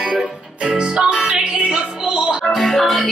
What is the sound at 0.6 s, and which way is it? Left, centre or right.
Music, right.